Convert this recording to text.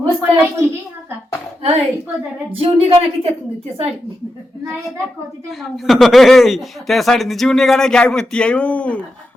मस्त आहे पण. केली हा का? ऐ, ती पदर आहे. जीव निघाला की त्यात ते साडी. नाही दाखवते त्यांना उघडून. होय, त्या साडीने जीव निघाला घ्याय म्हणती आयो.